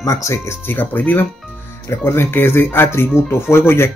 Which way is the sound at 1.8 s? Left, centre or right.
Left.